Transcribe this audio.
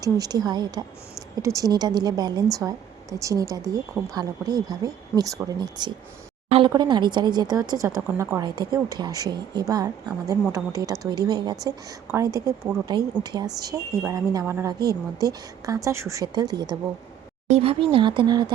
মিষ্টি হয় এটা, একটু চিনিটা দিলে ব্যালেন্স হয়, তাই চিনিটা দিয়ে খুব ভালো করে এইভাবে মিক্স করে নিচ্ছি। ভালো করে নাড়িয়ে চাড়িয়ে যেতে হচ্ছে যতক্ষণ না কড়াই থেকে উঠে আসে। এবার আমাদের মোটামুটি এটা তৈরি হয়ে গেছে, কড়াই থেকে পুরোটাই উঠে আসছে। এবার আমি নামানোর আগে এর মধ্যে কাঁচা সর্ষের তেল দিয়ে দেবো। এইভাবেই নাড়াতে নাড়াতে।